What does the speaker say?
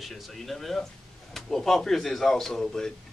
So you never know. Well, Paul Pierce is also, but.